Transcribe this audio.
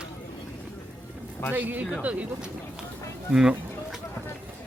나 이것도 이거.